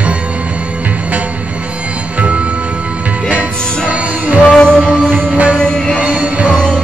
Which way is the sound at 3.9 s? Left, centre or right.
Right.